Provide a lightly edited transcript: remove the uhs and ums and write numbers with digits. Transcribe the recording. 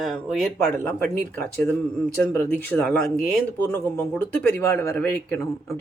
ஏற்பாடெல்லாம் பண்ணியிருக்கா. சிதம்பர தீட்சிதாலாம் அங்கேருந்து பூர்ணகும்பம் கொடுத்து பெரியவாளை வரவழைக்கணும்.